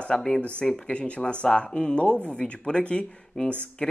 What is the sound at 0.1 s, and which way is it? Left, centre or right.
Speech, centre.